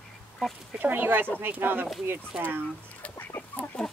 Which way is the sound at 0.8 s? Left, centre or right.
Right.